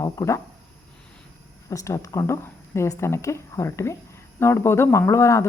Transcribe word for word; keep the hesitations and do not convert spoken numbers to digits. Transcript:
ಕೂಡ ಫಸ್ಟ್ ಹತ್ಕೊಂಡು ದೇವಸ್ಥಾನಕ್ಕೆ ಹೊರಟ್ವಿ. ನೋಡ್ಬೋದು, ಮಂಗಳವಾರ ಆದರೂ.